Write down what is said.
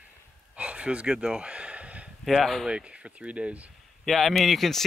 Oh, feels good though. Yeah. Our lake for 3 days. Yeah, I mean, you can see.